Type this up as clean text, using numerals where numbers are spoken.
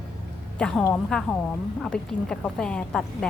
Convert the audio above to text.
จะหอมค่ะหอมเอาไปกินกับกาแฟตัดแบ่ง